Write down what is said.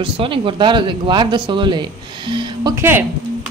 Persone, guarda solo lei. Ok.